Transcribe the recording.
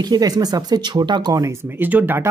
देखिएगा इसमें सबसे छोटा कौन है, इसमें इस जो डाटा।